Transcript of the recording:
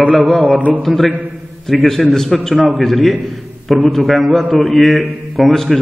मुकाबला हुआ और लोकतांत्रिक तरीके से निष्पक्ष चुनाव के जरिए प्रभुत्व कायम हुआ। तो ये कांग्रेस के।